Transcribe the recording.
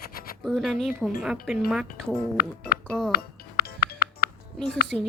ปืนอันนี้ผมอัพเป็น Mark II แล้วก็ นี่คือสิ่ง